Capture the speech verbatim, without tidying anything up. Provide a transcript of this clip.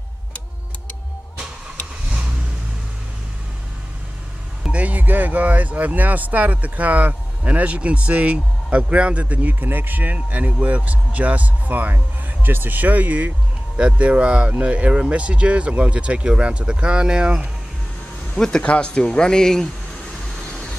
There you go, guys. I've now started the car, and as you can see, I've grounded the new connection and it works just fine. Just to show you that there are no error messages, I'm going to take you around to the car now. With the car still running.